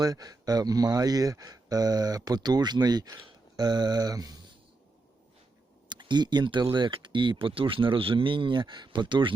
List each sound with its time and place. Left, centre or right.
0.0 s speech: right
5.9 s speech: right